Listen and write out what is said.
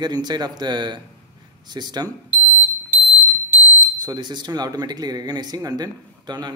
Inside of the system, so the system will automatically recognizing and then turn on.